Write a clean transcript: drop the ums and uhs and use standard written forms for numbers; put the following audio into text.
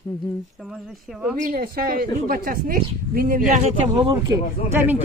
Це може ще вам? Він ще Люба часник, він не в'яжеться в головки. Це він.